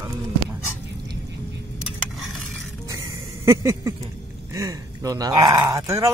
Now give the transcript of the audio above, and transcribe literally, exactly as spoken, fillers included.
No, nada. Ah, ¿estás grabando?